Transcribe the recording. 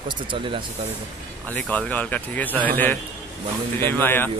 कस्तो चलिरहेको छ तपाईँको? अलिक हल्का हल्का ठिकै छ अहिले। भन्नु। तिमी माया।